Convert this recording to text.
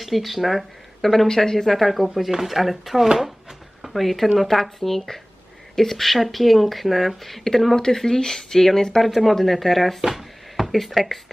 Śliczne. No będę musiała się z Natalką podzielić, ale to... Ojej, ten notatnik jest przepiękny. I ten motyw liści, on jest bardzo modny teraz. Jest ekstra.